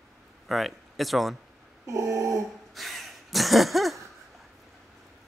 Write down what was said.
All right, it's rolling.